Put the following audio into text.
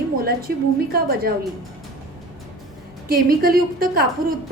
मोलाची भूमिका बजावली. केमिकलयुक्त कापूर.